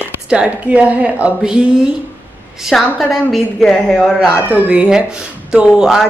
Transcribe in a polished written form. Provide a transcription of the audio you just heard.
Start किया है। अभी शाम का टाइम बीत गया है और रात हो गई है। तो आज।